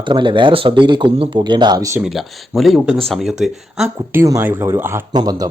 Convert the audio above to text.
മാത്രമല്ല വേറെ ശ്രദ്ധയിലേക്കൊന്നും പോകേണ്ട ആവശ്യമില്ല. മുലയൂട്ടുന്ന സമയത്ത് ആ കുട്ടിയുമായുള്ള ഒരു ആത്മബന്ധം.